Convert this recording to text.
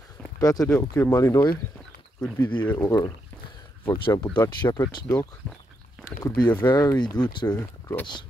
Patterdale Malinois could be the, or for example Dutch Shepherd dog, could be a very good cross.